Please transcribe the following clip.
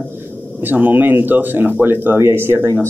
Esos momentos en los cuales todavía hay cierta inocencia.